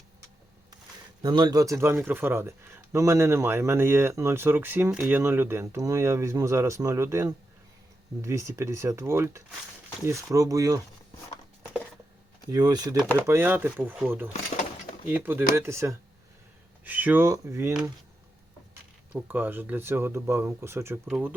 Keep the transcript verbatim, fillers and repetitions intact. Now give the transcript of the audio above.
На нуль двадцять два мікрофаради. Ну, в мене немає. У мене є нуль сорок сім і є нуль один. Тому я візьму зараз нуль один, двісті п'ятдесят вольт і спробую його сюди припаяти по входу і подивитися, що він покаже. Для цього додамо кусочок проводу.